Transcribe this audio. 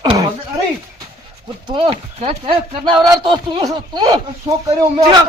અરે. તું કે કરનાર તો તું શું તું? શું કર્યું મેં?